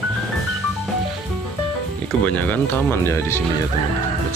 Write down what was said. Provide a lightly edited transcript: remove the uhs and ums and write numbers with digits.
Ini kebanyakan taman ya di sini ya teman-teman.